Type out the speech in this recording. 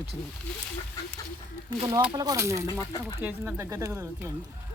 వచ్చింది. ఇంకా లోపల కూడా ఉన్నాయండి. మొత్తం ఒక కేజీన్నర దగ్గర దగ్గర దొరుకుతాయండి.